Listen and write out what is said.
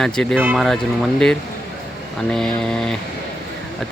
દેવ મહારાજનું મંદિર અને.